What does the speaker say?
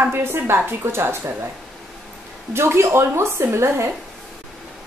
Ampere से battery को charge कर रहा है, जो कि ऑलमोस्ट सिमिलर है।